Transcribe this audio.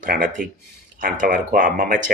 ప్రణతి. అంతవరకు అమ్మమ్మ.